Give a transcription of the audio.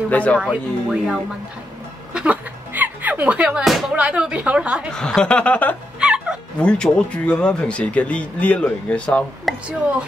你就可以唔會有問題，唔會有問題，你冇奶都會變有奶。會阻住嘅咩？平時嘅呢一類型嘅衫。唔知喎。